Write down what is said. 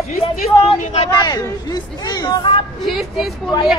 Justice pour Mirabel. Justice. Justice pour Mirabel.